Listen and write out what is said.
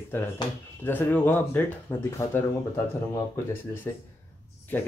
देखता रहता हूँ। तो जैसे भी होगा अपडेट मैं दिखाता रहूँगा, बताता रहूँगा आपको जैसे जैसे क्या।